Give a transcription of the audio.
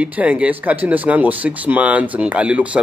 Ngiyithenge esikhathini esingango 6 months ngiqalile.